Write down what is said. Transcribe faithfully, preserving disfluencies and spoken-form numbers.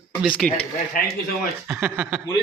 Biscuit. Thank you so much.